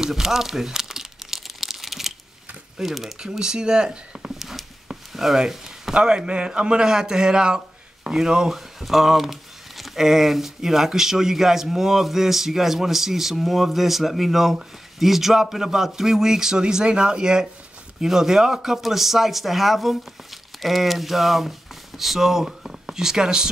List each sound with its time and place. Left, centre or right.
0.0 s crumpling: centre
2.8 s a man's voice: centre
4.4 s a sound: centre
5.9 s a man's voice: centre